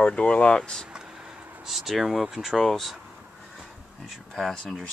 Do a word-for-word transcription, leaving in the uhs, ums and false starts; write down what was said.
Power door locks, steering wheel controls. There's your passenger.